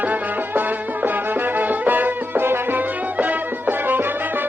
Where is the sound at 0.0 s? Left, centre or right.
Right.